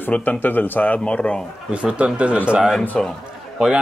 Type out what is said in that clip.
Disfruta antes del SAT, morro. Disfruta antes del SAT. Menso. Oigan.